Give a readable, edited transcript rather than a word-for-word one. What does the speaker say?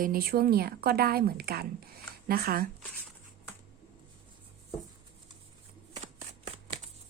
ในช่วงนี้ก็ได้เหมือนกัน นะคะ